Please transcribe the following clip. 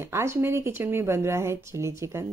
आज मेरे किचन में बन रहा है चिली चिकन।